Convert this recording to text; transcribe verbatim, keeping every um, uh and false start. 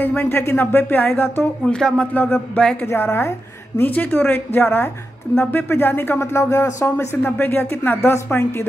Arrangement है कि नब्बे पे आएगा तो उल्टा, मतलब अगर बैक जा रहा है, नीचे की ओर रेट जा रहा है, तो नब्बे पे जाने का मतलब अगर सौ में से नब्बे गया कितना, दस पॉइंट।